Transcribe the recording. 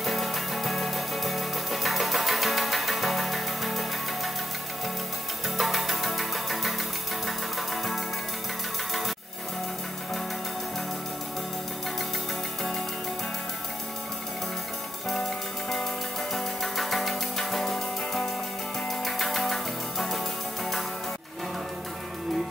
(no speech)